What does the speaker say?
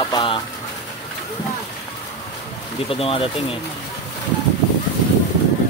Pa. Hindi pa dumadating eh.